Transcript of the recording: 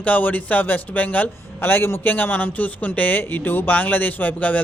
Odisha, west Bengal, అలాగే ముఖ్యంగా మనం చూసుకుంటే ఇటు బంగ్లాదేశ్ వైపుగా.